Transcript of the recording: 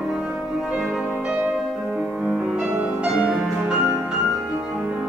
(no speech)